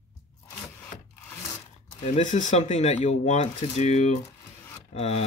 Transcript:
And this is something that you'll want to do.